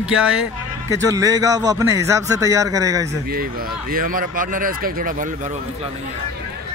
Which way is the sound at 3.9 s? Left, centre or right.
Right.